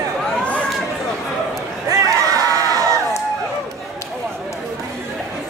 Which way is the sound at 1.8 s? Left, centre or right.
Right.